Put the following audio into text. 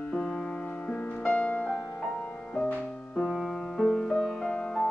(no speech)